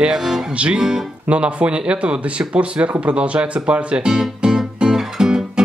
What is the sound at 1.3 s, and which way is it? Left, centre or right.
Speech, right.